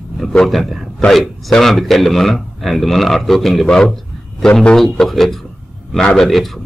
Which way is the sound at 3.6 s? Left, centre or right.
Centre.